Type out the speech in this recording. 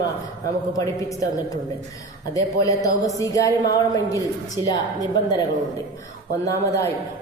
നമുക്ക് പഠിപ്പിച്ചു തന്നിട്ടുണ്ട്. അതേപോലെ തൗബ സ്വീകാര്യമാവണമെങ്കിൽ ചില നിബന്ധനകളുണ്ട്. ഒന്നാമതായി,